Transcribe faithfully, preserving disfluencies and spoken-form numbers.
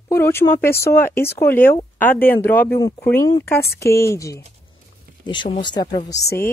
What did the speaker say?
Por último, a pessoa escolheu a Dendrobium Cream Cascade. Deixa eu mostrar pra vocês.